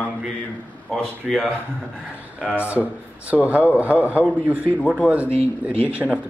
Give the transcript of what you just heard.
Hungary, Austria. So how do you feel? What was the reaction of the